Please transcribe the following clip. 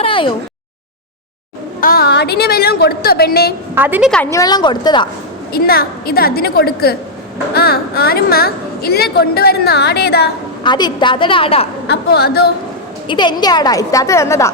ആയോ? ആ ആടിന് വെള്ളം കൊടുത്തോ പെണ്ണെ? അതിന് കഞ്ഞിവെള്ളം കൊടുത്തതാ. ഇന്നാ ഇത് അതിന് കൊടുക്ക്. ആ ആനുമ്മ ഇല്ല കൊണ്ടുവരുന്ന ആടേതാ? അത് ഇത്താത്തയുടെ ആടാ. അപ്പോ അതോ? ഇതെന്റെ ആടാ, ഇത്താത്ത തന്നതാ.